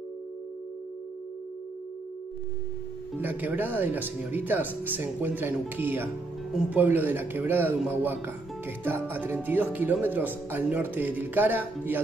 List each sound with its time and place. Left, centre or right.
3.2 s speech: right
6.7 s speech: right